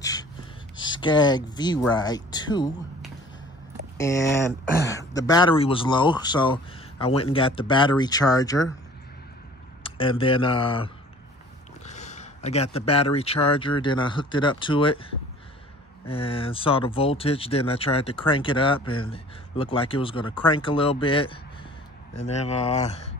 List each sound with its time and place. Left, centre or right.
0.0 s gasp: centre
0.7 s speech: centre
4.0 s speech: centre
9.8 s speech: centre
16.1 s speech: centre